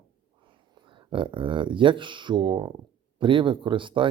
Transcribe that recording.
Якщо при використанні